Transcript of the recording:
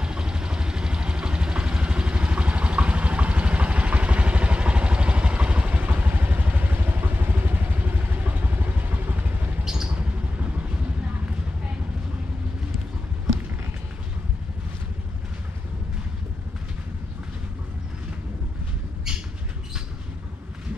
(no speech)